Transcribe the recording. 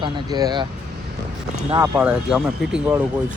અને કે ના પાડે કે અમે ફિટિંગ વાળું કોઈ.